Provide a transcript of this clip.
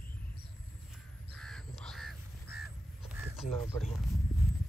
कितना बढ़िया।